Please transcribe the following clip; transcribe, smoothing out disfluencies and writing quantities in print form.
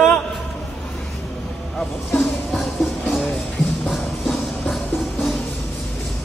Ah bon ?